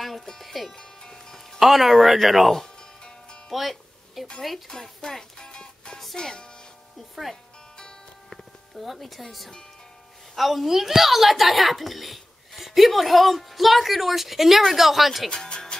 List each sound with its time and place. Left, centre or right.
0.0 s music: centre
0.7 s music: left
1.6 s a woman's voice: centre
3.5 s music: centre
4.6 s speech: centre
8.7 s a woman's voice: centre
15.2 s speech: left